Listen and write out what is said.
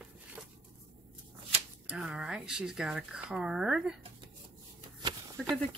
All right, she's got a card. Look at the